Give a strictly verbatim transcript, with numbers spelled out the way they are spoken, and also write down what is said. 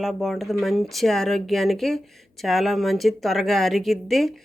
బాగుంటుంది, మంచి ఆరోగ్యానికి చాలా మంచిది, త్వరగా అరిగిద్ది.